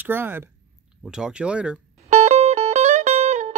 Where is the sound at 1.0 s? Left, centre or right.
Centre.